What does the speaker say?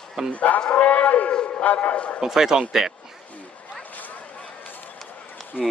มัน 300 ผ่านไป บั้งไฟท้องแตก